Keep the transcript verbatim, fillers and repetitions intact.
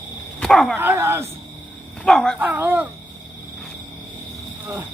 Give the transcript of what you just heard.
Alas.